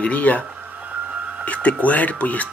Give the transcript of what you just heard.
Alegría este cuerpo y esta